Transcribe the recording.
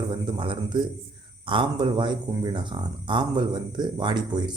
வந்து மலர்ந்து ஆம்பல் வாய் கும்பினகான். ஆம்பல் வந்து வாடி போயிடுச்சு.